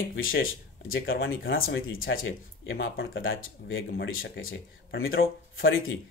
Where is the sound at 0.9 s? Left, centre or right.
Left.